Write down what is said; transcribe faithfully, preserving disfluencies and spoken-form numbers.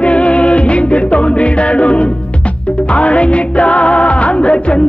இங்கு தோன்றிடணும். ஆணையிட்டா அந்த.